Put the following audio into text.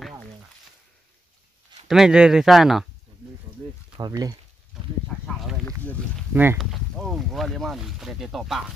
တမ့ၢ်ရ့သၣ်နီၤ, ခီဘျ့, မ့ၢ်,